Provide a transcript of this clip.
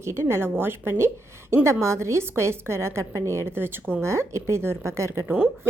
நல்லா வாஷ் பண்ணி இந்த மாதிரி ஸ்கொயர் ஸ்கொயராக கட் பண்ணி எடுத்து வச்சுக்கோங்க. இப்போ இது ஒரு பக்கம் இருக்கட்டும்.